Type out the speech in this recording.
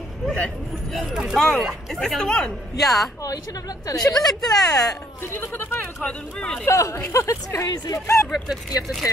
Okay. Oh, is this the one? Yeah. Oh, you shouldn't have looked at it. You shouldn't have looked at it. Did you look at the photo card and ruin it? Oh, that's crazy. Rip the, you have to tear.